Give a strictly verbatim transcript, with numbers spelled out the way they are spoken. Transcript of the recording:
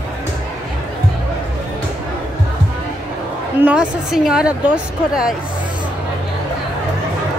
Nossa Senhora dos Corais.